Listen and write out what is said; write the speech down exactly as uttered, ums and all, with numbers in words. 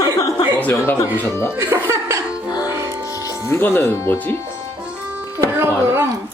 어디서 영감 얻으셨나? 이거는 뭐지? 샐러드랑.